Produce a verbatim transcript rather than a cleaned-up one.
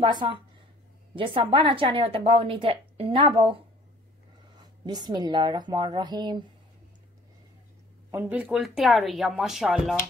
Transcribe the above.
बासां जिस बाना चाहने हो तो बाओ, नहीं ते ना बाओ। बिस्मिल्लाहिर्रहमानिर्रहीम। हुन बिल्कुल तैयार होई गया माशाअल्लाह।